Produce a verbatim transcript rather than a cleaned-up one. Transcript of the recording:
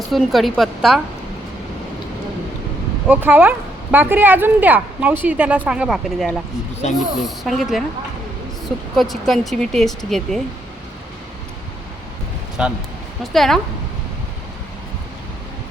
लसूण, कढीपत्ता. ओ खावा, भाकरी अजून द्या मावशी, त्याला सांगा भाकरी द्यायला. सांगितले. सांगितले ना. सुक्क चिकनची मी टेस्ट घेते. छान. मस्त आहे ना?